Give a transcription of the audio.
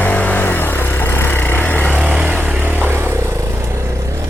(no speech)